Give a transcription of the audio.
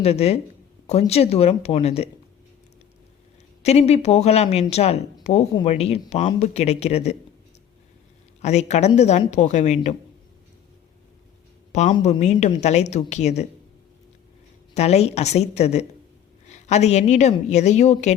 கொஞ்ச தூரம் போனது. திரும்பி போகலாம் என்றால் போகும் வழியில் பாம்பு கிடக்கிறது. அதை கடந்துதான் போக வேண்டும். பாம்பு மீண்டும் தலை தூக்கியது. தலை அசைத்தது. அது என்னிடம் எதையோ.